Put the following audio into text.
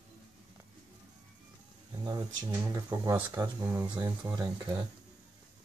Ja nawet się nie mogę pogłaskać, bo mam zajętą rękę.